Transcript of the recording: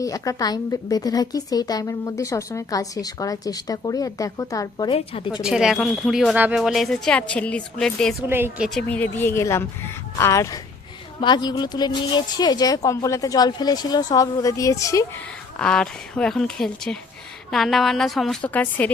একটা টাইম বেঁধে রাখি, সেই টাইমের মধ্যে সবসময় কাজ শেষ করার চেষ্টা করি। আর দেখো তারপরে ছাদে চলে ছেলে এখন ঘুড়ি ওড়াবে বলে এসেছে। আর ছেলের স্কুলের ড্রেসগুলো এই কেচে মেরে দিয়ে গেলাম, আর বাকিগুলো তুলে নিয়ে গেছি। ওই যে কম্বলেতে জল ফেলেছিল সব রোদে দিয়েছি, আর ও এখন খেলছে। রান্না বান্না সমস্ত কাজ সেরে।